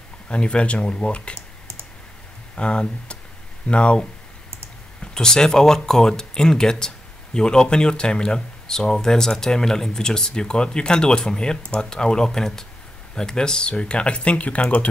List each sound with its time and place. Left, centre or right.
0.3 s speech: left
2.5 s speech: centre
5.0 s speech: centre